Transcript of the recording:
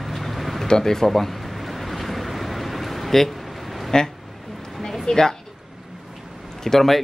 Kita orang telefon abang. Okey. Eh? Terima kasih. Kak. Kita orang balik.